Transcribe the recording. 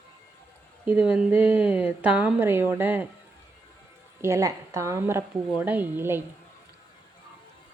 இது வந்து தாமரையோட இலை, தாமரை பூவோட இலை.